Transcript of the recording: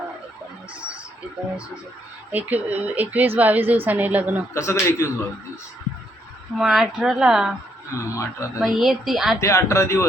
19, 19, 20, 21-22 दिवसांनी लग्न. कसं काय 21-22 दिवस? मग 18ला. हां, मग 18 तारीख. मग ये ती आठ. ते 18 दिवस.